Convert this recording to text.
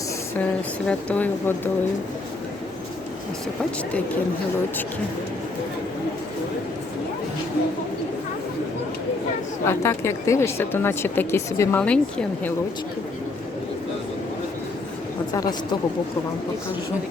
З святою водою. Ось бачите, які ангелочки. А так, як дивишся, то наче такі собі маленькі ангелочки. От зараз з того боку вам покажу.